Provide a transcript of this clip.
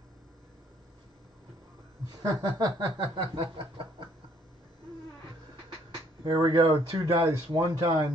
Here we go. Two dice, one time.